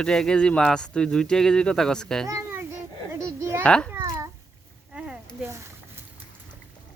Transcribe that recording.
টাকা কেজি মাছ, তুই 2 টাকা কেজির কথা কস কে? হ্যাঁ। হ্যাঁ।